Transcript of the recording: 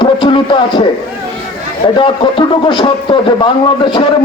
প্রচলিত আছে, এটা কতটুকু সত্য যে বাংলাদেশের